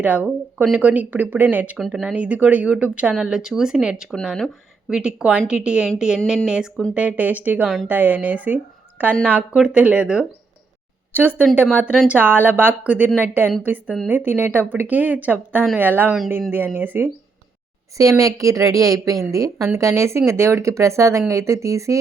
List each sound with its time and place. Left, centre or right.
0.0 s a woman's voice: right
1.9 s speech: centre
2.1 s a woman's voice: right
6.9 s a woman's voice: right
9.6 s speech: centre
11.1 s a woman's voice: right
17.9 s a woman's voice: right
19.7 s speech: right